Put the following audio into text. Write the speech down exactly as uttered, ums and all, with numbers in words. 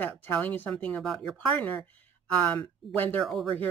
telling you something about your partner, um, when they're over here.